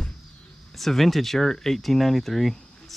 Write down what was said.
It's a vintage shirt, 1893.